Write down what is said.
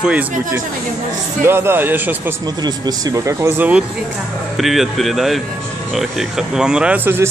Фейсбуке. Да, я сейчас посмотрю, спасибо. Как вас зовут? Вика. Привет передай. Окей. Вам нравится здесь?